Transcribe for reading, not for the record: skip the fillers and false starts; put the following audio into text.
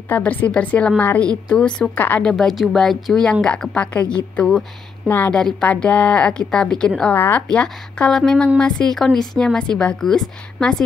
Kita bersih-bersih lemari itu suka ada baju-baju yang nggak kepake gitu. Nah, daripada kita bikin elap ya, kalau memang masih kondisinya masih bagus, masih